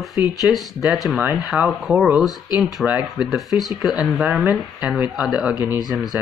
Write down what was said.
Features determine how corals interact with the physical environment and with other organisms.